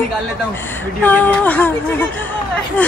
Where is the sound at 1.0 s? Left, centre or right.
Centre.